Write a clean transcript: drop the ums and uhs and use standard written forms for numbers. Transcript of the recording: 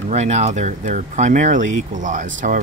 And right now they're primarily equalized. However,